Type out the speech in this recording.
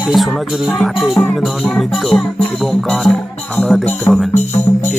এই সোনাঝুরি হাটে বিভিন্ন ধরনের নৃত্য এবং গান আপনারা দেখতে পাবেন।